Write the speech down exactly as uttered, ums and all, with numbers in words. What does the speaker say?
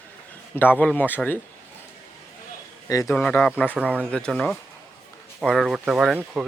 Double মশারি। এই দোলনাটা আপনার সোনামণিদের জন্য অর্ডার করতে পারেন, খুব।